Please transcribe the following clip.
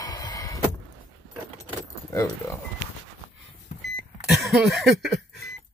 There we go.